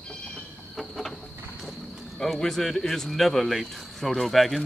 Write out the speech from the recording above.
A wizard is never late, Frodo Baggins.